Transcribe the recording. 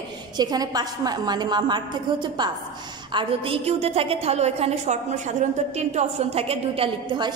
সেখানে পাস মানে মার্ক থাকে হচ্ছে 5। আর যদি ইকিউতে থাকে তাহলে ওইখানে শর্ট নোট সাধারণত 3টে অপশন থাকে, 2টা লিখতে হয়।